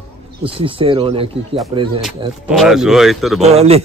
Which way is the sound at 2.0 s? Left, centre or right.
Centre.